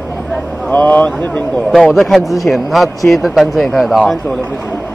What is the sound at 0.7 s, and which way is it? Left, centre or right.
Speech, left.